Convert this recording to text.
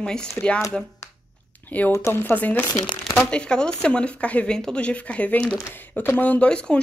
Uma esfriada, eu tomo fazendo assim. Pra não ter que ficar toda semana ficar revendo, todo dia ficar revendo, eu tô mandando dois.